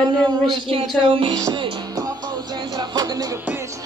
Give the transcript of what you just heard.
I'm rich, can't tell me shit. Call four Zans and I fuck a nigga bitch.